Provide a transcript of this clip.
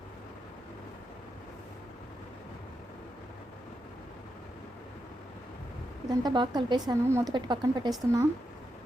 ఇదంతా బాగా కలిపేసాను. మూత పెట్టి పక్కన పెట్టేస్తున్నా.